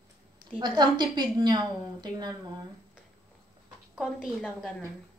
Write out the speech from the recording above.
Dito. At ang tipid niya, oh. Tingnan mo. Konti lang ganun.